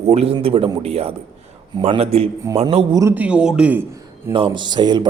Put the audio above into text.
ஒளிர்ந்து விட முடியாது. மனதில் மன உறுதியோடு நாம் செயல்பட.